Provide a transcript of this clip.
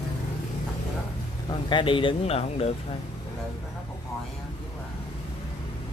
Tập cho đó. Có một cái đi đứng là không được thôi. Từ từ nó phục hồi chứ mà.